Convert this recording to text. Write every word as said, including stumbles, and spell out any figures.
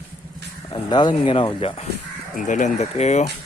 അല്ലാതെ ഇങ്ങനെ ആവില്ല. എന്തായാലും എന്തൊക്കെയോ.